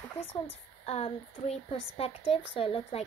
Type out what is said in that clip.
This one's three perspectives, so it looks like